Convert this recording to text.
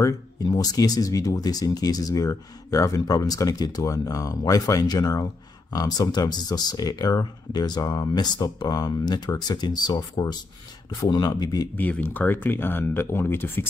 In most cases, we do this in cases where you're having problems connected to an Wi-Fi in general. Sometimes it's just an error. There's a messed up network settings, so of course the phone will not be behaving correctly, and the only way to fix